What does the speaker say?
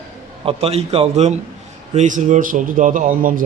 Hatta ilk aldığım Racerverse oldu. Daha da almam zaten.